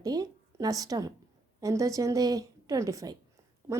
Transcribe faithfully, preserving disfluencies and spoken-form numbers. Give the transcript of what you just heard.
నష్టం ఎంత వచ్చింది? Twenty five.